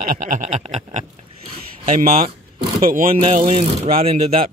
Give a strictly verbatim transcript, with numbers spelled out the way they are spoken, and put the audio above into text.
Hey, Mike, put one nail in right into that.